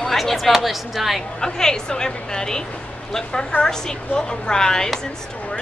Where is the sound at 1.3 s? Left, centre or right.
Centre.